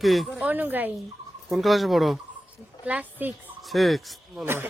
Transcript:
কি? অনুগাইন। কোন ক্লাসে পড়ো? ক্লাস 6। 6। বলো।